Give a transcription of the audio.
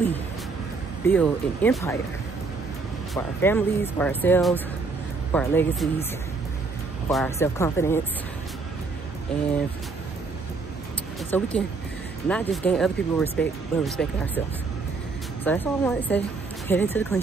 We build an empire for our families, for ourselves, for our legacies, for our self-confidence, and so we can not just gain other people's respect, but respect ourselves. So that's all I want to say. Head into the clean.